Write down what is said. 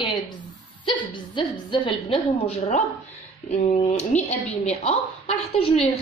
بزاف بزاف بزاف البنات ومجرب 100%. غنحتاجوا ليه.